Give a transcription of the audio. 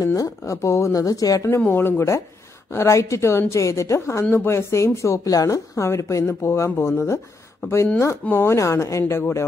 ഇന്ന് പോകുന്നത് ചേട്ടനും മോളും കൂടെ റൈറ്റ് ടേൺ ചെയ്തിട്ട് അന്ന് പോയ സെയിം ഷോപ്പിലാണ് അവരിപ്പോൾ ഇന്ന് പോകാൻ പോകുന്നത്. അപ്പോൾ ഇന്ന് മോനാണ് എന്റെ കൂടെ.